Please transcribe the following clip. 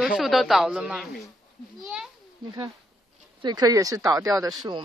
树都倒了吗？你看，这棵也是倒掉的树。